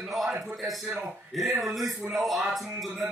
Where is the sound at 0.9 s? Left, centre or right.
Right.